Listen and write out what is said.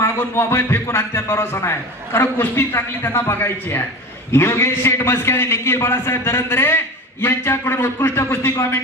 मागून मोबाईल फेकून आणि भरोसा नाही, कारण कुस्ती चांगली त्यांना बघायची आहे. योगेश शेठ मस्के आणि निखिल बाळासाहेब दरंदरे यांच्याकडून उत्कृष्ट कुस्ती कॉमेंट.